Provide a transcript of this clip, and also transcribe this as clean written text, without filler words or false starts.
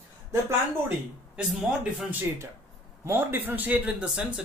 The plant body is more differentiated. More differentiated in the sense